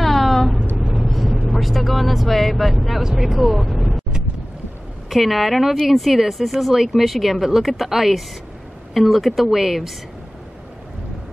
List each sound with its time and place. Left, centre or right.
0.0 s a sound: centre
0.8 s vehicle: centre
1.5 s speech: centre
5.1 s speech: centre